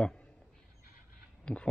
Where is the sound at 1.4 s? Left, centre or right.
Left.